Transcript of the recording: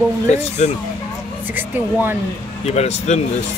Boneless. That's thin. 61. Yeah, but it's thin. It's